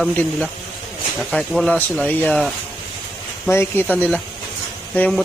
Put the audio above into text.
Din nila na kahit wala sila ay makikita nila na yung.